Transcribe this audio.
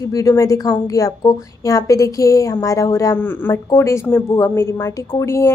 Video में दिखाऊंगी आपको। यहाँ पे देखिए हमारा हो रहा मटकोड़, इसमें बुआ मेरी माटी कोड़ी है।